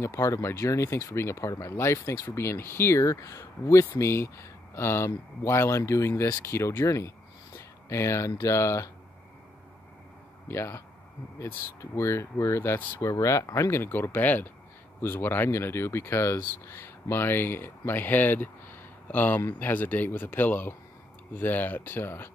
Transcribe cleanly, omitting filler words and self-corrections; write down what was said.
A part of my journey. Thanks for being a part of my life. Thanks for being here with me while I'm doing this keto journey. And yeah, it's that's where we're at. I'm gonna go to bed was what I'm gonna do, because my head has a date with a pillow that.